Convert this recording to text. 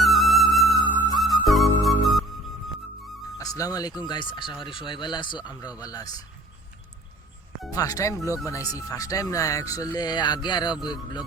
আসসালামু আলাইকুম গাইস, আশা করি সবাই ভালা আছো, আমরাও ভালা আছি। First time blog বানাইছি, ফার্স্ট টাইম না, অ্যাকচুয়ালি আগে আরো ব্লগ।